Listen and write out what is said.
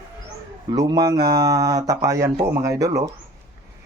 Lumang tapayan po mga idol, oh.